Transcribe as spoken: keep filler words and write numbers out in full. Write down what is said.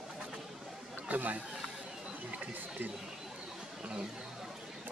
Come on. Christine.